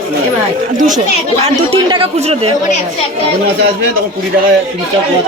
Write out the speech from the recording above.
200 আর 2-3 টাকা খুচরো দে। যখন মাসে আসবে তখন 20 টাকা 30 টাকা।